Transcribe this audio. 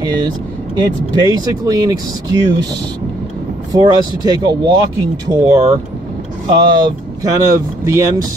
Is it's basically an excuse for us to take a walking tour of kind of the